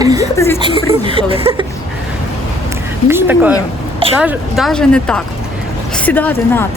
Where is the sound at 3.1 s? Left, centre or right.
Centre.